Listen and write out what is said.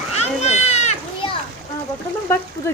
Evet. Aa, bakalım bak bu da.